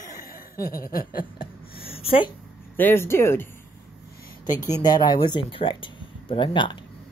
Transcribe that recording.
See? There's dude. Thinking that I was incorrect, but I'm not.